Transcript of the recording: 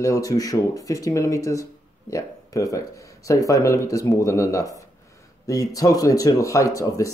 A little too short. 50 millimeters? Yeah, perfect. 75 millimeters more than enough. The total internal height of this